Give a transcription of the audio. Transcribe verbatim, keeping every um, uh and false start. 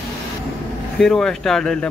फिर वो star delta.